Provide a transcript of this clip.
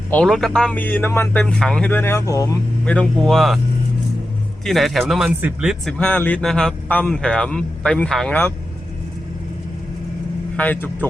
ออกรถกระตั้มมีน้ำมันเต็มถังให้ด้วยนะครับผมไม่ต้องกลัว ที่ไหนแถมน้ำมัน 10 ลิตร 15 ลิตรนะครับตั้มแถมเต็มถังครับ ให้จุก